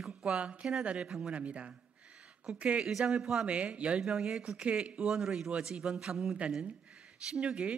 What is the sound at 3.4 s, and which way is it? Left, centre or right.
Speech, right.